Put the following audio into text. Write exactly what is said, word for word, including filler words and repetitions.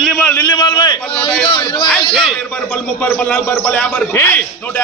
Delhi mall Delhi mall భాయ్. ఇరవై రూపాయలు, ముప్పై రూపాయలు, నలభై రూపాయలు, యాభై రూపాయలు, నూట.